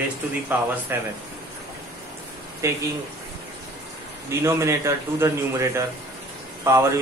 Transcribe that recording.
Raised to the power 7. Taking denominator to the numerator, power.